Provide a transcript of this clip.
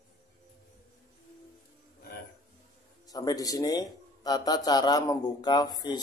Nah, sampai di sini tata cara membuka.